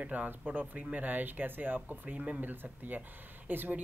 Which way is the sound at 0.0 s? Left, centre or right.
Right.